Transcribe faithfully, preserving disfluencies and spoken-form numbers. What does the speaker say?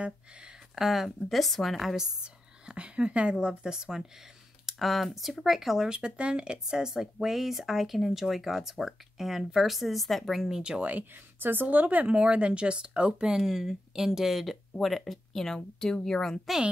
Um, this one, I was, I love this one. Um, super bright colors, but then it says like ways I can enjoy God's work and verses that bring me joy. So it's a little bit more than just open-ended, what, it, you know, do your own thing.